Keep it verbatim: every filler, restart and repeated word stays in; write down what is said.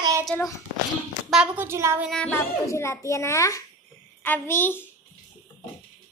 गया। चलो बाबू को झुलाओ ना, बाबू को झुलाती है ना अभी।